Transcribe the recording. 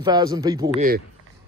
Thousand people here.